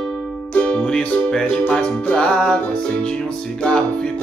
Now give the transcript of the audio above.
Por isso pede mais um trago, acende um cigarro, fica.